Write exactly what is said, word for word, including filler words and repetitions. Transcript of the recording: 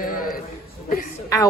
Ow.